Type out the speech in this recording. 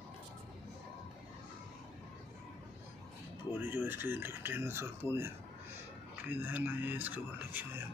पूरी जो इसकी इलेक्ट्रॉनिक्स और पूरी चीज़ है ना, ये इसके ऊपर लिखी हुई है।